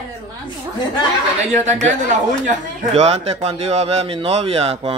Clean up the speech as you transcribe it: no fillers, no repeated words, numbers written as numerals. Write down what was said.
Hermano. Ya están cayendo las uñas. Yo antes cuando iba a ver a mi novia, cuando